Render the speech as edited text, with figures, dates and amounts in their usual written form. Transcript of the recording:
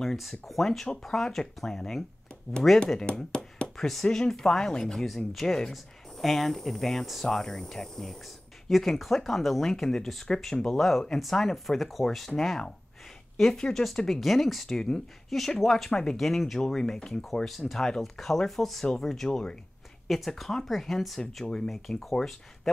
Learn sequential project planning, riveting, precision filing using jigs, and advanced soldering techniques. You can click on the link in the description below and sign up for the course now. If you're just a beginning student, you should watch my beginning jewelry making course entitled Colorful Silver Jewelry. It's a comprehensive jewelry making course that